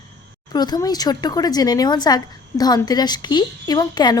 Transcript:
প্রথমেই ছোট্ট করে জেনে নেওয়া যাক ধনতেরাস কী এবং কেন।